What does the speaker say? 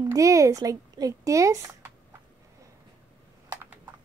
This, like this.